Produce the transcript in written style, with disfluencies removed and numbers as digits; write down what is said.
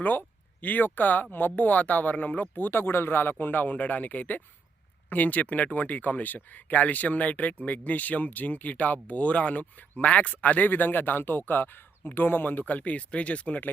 ఈ యొక్క మబ్బు వాతావరణంలో పూతగుడలు రాలకుండా ఉండడానికైతే నేను చెప్పినటువంటి ఈ combination calcium nitrate, magnesium, జింకిటా, బోరాను, max, అదేవిధంగా దాంతో ఒక దోమ మందు కలిపి స్ప్రే చేసుకున్నట్లయితే.